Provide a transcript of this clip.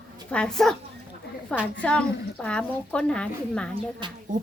ฝากช่องป๋ามกค้นหากินหมานด้วยค่ะ